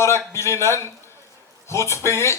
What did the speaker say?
Olarak bilinen hutbeyi.